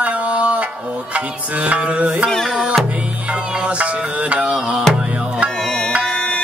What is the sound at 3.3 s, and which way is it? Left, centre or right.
Music, right.